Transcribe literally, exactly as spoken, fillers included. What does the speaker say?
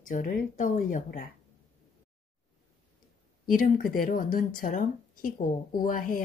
조를 떠올려보라. 이름 그대로 눈처럼 희고 우아해야.